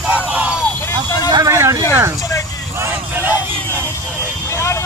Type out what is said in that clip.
भाई हटिए ना।